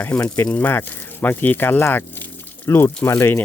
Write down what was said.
ให้มันเป็นมาก บางทีการลาก ลูดมาเลยเนี่ย